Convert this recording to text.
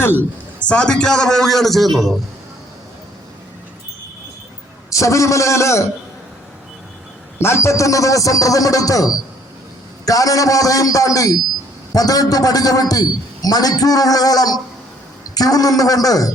സാധിക്കാതെ പോവുകയാണ് ചെയ്യുന്നത്. ശബരിമലയില് 41 ദിവസം വ്രതമെടുത്ത് കാനനപാതയും താണ്ടി 18 പടി ചവിട്ടി മണിക്കൂറുകളോളം ക്യൂ നിന്നുകൊണ്ട്.